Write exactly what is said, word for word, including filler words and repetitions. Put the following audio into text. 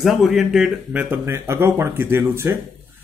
Exam oriented મેં તમને અગાઉ પણ કીધેલું છે.